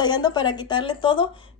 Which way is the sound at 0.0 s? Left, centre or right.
Centre.